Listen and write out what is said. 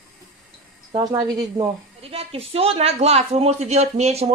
Должна видеть дно. Ребятки, все на глаз. Вы можете делать меньше.